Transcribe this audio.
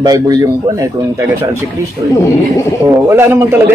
Bible yung kung taga saan si Kristo. Eh. Oh, wala naman talaga.